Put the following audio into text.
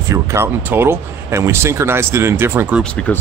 If you were counting total, and we synchronized it in different groups because